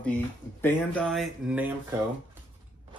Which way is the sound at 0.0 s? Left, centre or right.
Centre.